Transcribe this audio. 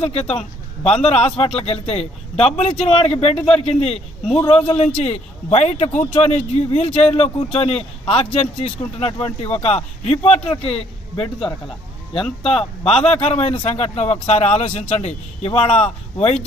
క్రితం బందరు హాస్పిటల్కి వెళ్తే డబ్బులు ఇచ్చిన వాడికి బెడ్ దొరికింది. 3 రోజుల నుంచి బయట కూర్చొని వీల్ చైర్లో కూర్చొని ఆక్సిజన్ తీసుకుంటున్నటువంటి ఒక రిపోర్టర్కి బెడ్ దొరకల. ఎంత బాధాకరమైన సంఘటన ఒకసారి ఆలోచించండి. ఇవాళ వైద్య